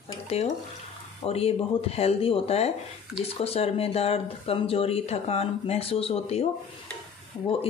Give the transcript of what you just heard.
सकते हो। और ये बहुत हेल्दी होता है, जिसको सर में दर्द, कमजोरी, थकान महसूस होती हो वो।